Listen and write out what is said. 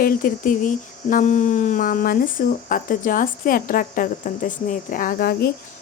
ಹೇಳ್ತಿರ್ತೀವಿ, ನಮ್ಮ ಮನಸ್ಸು ಅತ್ತ ಜಾಸ್ತಿ ಅಟ್ರ್ಯಾಕ್ಟ್ ಆಗುತ್ತಂತೆ ಸ್ನೇಹಿತರೆ. ಹಾಗಾಗಿ.